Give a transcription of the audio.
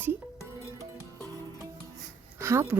Half.